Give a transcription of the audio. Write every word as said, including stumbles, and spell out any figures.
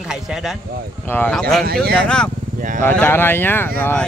Thầy sẽ đến. Rồi, Không hẹn trước được không? Rồi chào thầy nhá. Rồi.